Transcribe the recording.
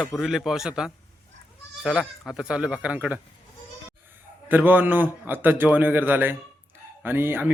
पूर्वी लय पाऊस होता. चला, आता चाललोय भाकरांकडं. तर भावांनो, आत्ताच जेवण वगैरे झालंय आणि आम्ही.